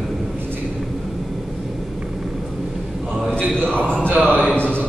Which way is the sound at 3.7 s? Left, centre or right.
Left.